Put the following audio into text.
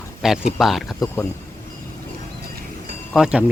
80 บาทครับทุกคน ก็จะมี